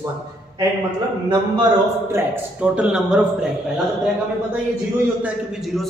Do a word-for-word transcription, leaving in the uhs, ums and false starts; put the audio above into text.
One. N मतलब number of tracks, total number of track. पहला तो ट्रैक हमें पता है ये जीरो ही होता है क्योंकि जीरो।